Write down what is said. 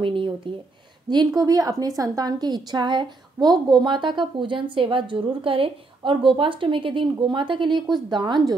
नहीं होती है। जिनको भी अपने संतान की इच्छा है वो गोमाता का पूजन सेवा जरूर करें और गोपाष्टमी के दिन गोमाता के लिए कुछ दान जरूर।